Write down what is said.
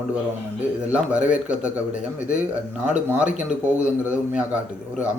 கொண்டு வரணும் என்று இதெல்லாம் வரவேற்கத்தக்க விடயம். இது நாடு மாறிக்கொண்டு போகுதுங்கிறத உண்மையாக காட்டுது. ஒரு.